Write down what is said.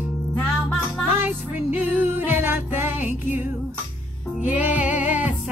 Now my life's renewed and I thank you. Yes,